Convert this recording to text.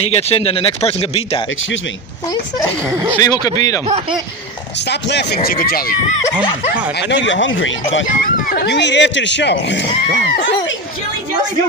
He gets in, then the next person could beat that. Excuse me. See who could beat him. Stop laughing, Jiggle Jelly. Oh my God. I know you're hungry, but you eat after the show. Jelly.